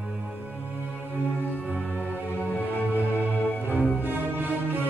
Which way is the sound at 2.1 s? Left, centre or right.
Right.